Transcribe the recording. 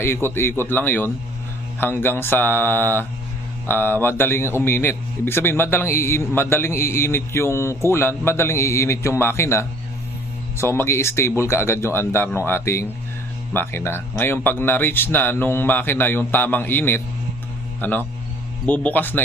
Ikot-ikot lang yon hanggang sa madaling uminit. Ibig sabihin, madaling iinit yung coolant, madaling iinit yung makina. So, magi-stable ka agad yung andar ng ating makina. Ngayon, pag na-reach na nung makina yung tamang init, ano, bubukas na.